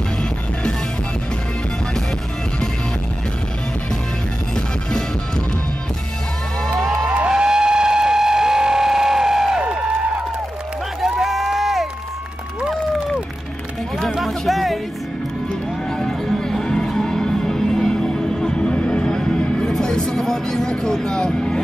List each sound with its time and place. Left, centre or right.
4.6 s music: centre
6.6 s music: centre
7.2 s vehicle: centre
9.6 s a sound: right
11.0 s a sound: centre
14.2 s music: centre
16.0 s music: centre